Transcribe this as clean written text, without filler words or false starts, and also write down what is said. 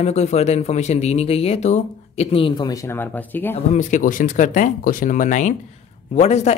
हमें कोई further information दी नहीं गई है, तो इतनी इन्फॉर्मेशन हमारे पास, ठीक है। अब हम इसके क्वेश्चंस करते हैं। Question number 9, what is the